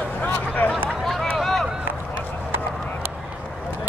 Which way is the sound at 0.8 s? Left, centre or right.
Centre.